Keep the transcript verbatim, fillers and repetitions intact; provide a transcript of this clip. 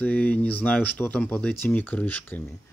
Не знаю, что там под этими крышками.